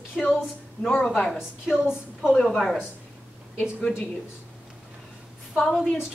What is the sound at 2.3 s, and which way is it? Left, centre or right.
Speech, centre.